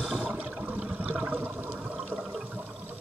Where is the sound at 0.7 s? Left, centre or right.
Centre.